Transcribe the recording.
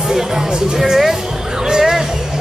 Here he is. Here he is.